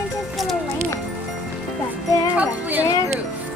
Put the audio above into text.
Santa's gonna land? Right there, right Probably on the roof.